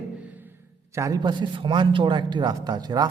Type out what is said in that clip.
চারিপাশে সমান চওড়া একটি রাস্তা আছে।